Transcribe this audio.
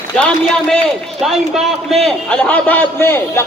जामिया में, शाहीन बाग में, इलाहाबाद में।